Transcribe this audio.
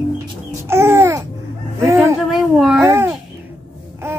Welcome to my world.